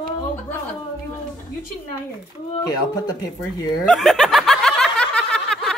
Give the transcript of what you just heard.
Oh, bro, you cheating out here. Okay, I'll put the paper here.